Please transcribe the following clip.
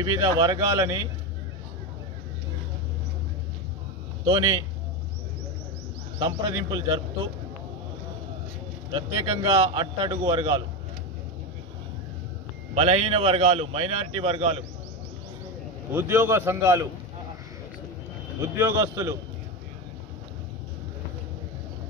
వివిధ వర్గాలని తోని సంప్రదింపులు జరుపుతూ ప్రత్యేకంగా అట్టడుగు వర్గాలు, బలహీన వర్గాలు, మైనారిటీ వర్గాలు, ఉద్యోగ సంఘాలు, ఉద్యోగస్తులు.